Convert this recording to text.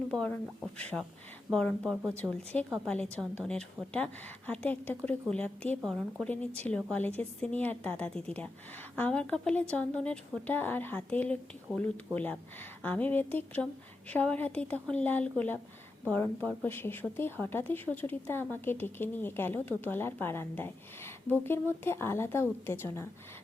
বরণ উৎসব। বরণ পর্ব চলছে। কপালে চন্দনের ফোঁটা, হাতে একটা করে গোলাপ দিয়ে বরণ করে নিচ্ছিল কলেজের সিনিয়র দাদা দিদিরা। আমার কপালে চন্দনের ফোঁটা আর হাতে এলো একটি হলুদ গোলাপ। আমি ব্যতিক্রম, সবার হাতেই তখন লাল গোলাপ। বরণ পর্ব শেষ হতেই হঠাৎই সুচরিতা আমাকে ডেকে নিয়ে গেল দোতলার বারান্দায়। বুকের মধ্যে আলাদা উত্তেজনা।